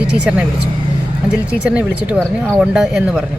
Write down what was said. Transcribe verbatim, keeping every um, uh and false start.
ടീച്ചറിനെ വിളിച്ചു. അഞ്ജലി ടീച്ചറിനെ വിളിച്ചിട്ട് പറഞ്ഞു, ആ ഉണ്ട് എന്ന് പറഞ്ഞു.